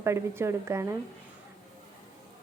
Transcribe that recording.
പഠിപ്പിച്ചു കൊടുക്കുകയാണ്.